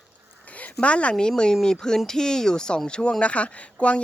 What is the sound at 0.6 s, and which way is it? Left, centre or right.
Speech, left.